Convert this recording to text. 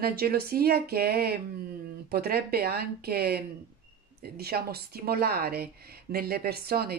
Una gelosia che potrebbe anche, diciamo, stimolare nelle persone.